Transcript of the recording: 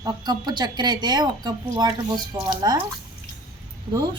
ఒక కప్పు చక్కెర అయితే ఒక కప్పు వాటర్ పోసుకోవాలా. ఇప్పుడు.